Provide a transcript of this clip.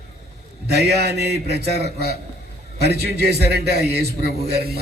దయ అనే పరిచయం చేశారంటే ఆ యేసు ప్రభు గారిని.